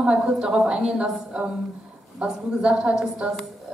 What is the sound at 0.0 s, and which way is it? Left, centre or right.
A woman's voice, centre.